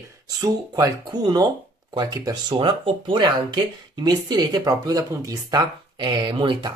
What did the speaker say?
su qualcuno, qualche persona, oppure anche investirete proprio dal punto di vista monetario.